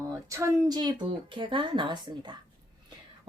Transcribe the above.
천지부캐가 나왔습니다.